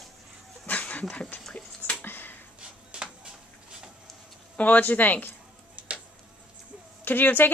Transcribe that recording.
Well, what you think? Could you have taken